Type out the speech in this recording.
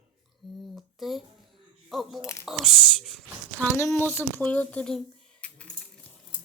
어때? 뭐, 어씨. 다는 모습 보여드림.